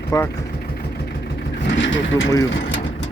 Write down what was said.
Ріпак. Ну, думаю,